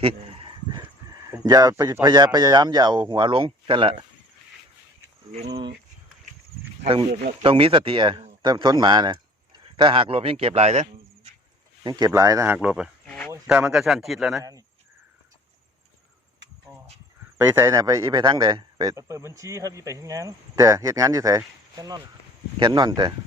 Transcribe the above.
อย่าพยายามอย่าเอาหัวลงนั่นแหละ ลง ต้องมีสติอะต้องสนหมานะถ้าหักหลบยังเก็บหลายนะ ยังเก็บหลายถ้าหักหลบอะ โอ้ย ถ้ามันก็ชั้นชิดแล้วนะ ไปใส่น่ะไปทางใดไป ไปเปิดบัญชีครับอีไปเฮ็ดงาน แต่เฮ็ดงานอยู่ไส แค่นอน แคนนอนแต่